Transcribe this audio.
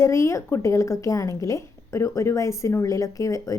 ചെറിയ കുട്ടികൾക്കൊക്കെ ആണെങ്കിൽ ഒരു വയസ്സിനുള്ളിലൊക്കെ.